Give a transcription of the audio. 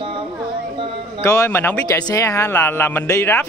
Cô ơi, mình không biết chạy xe ha, là mình đi Grab.